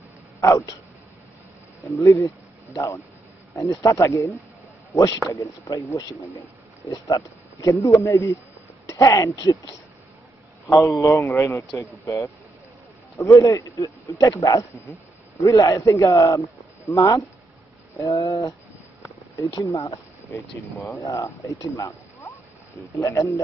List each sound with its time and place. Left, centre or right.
0.4 s speech: left
1.9 s speech: left
4.9 s a man's voice: left
5.3 s speech: left
7.6 s speech: left
11.0 s speech: left
13.2 s speech: left
15.4 s speech: left
15.8 s speech: left
21.0 s speech: left